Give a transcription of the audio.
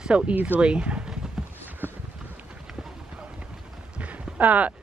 so easily.